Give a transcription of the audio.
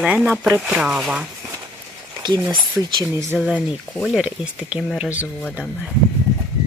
Зелена приправа. Такий насичений зелений колір із такими розводами.